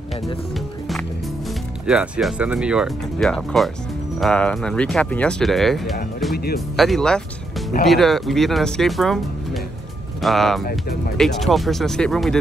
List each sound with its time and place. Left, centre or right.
1.9 s speech: centre
6.3 s speech: left
6.8 s speech: centre
10.6 s speech: left
11.1 s speech: centre